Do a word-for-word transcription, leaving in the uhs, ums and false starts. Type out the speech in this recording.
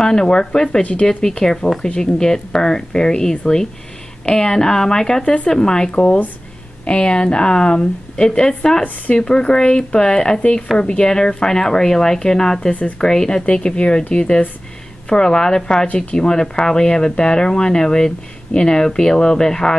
Fun to work with, but you do have to be careful because you can get burnt very easily. And um, I got this at Michael's, and um, it, it's not super great, but I think for a beginner, find out where you like it or not, this is great. And I think if you're going to do this for a lot of projects, you want to probably have a better one that would, you know, be a little bit hotter.